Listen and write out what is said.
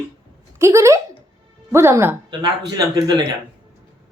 কি করলি বুঝলাম না। তো না কইছিলাম খেলতে লেগে আমি।